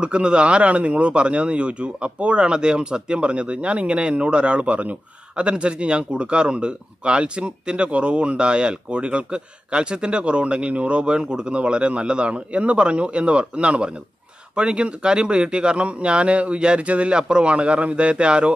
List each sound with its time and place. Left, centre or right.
0.0 s speech: right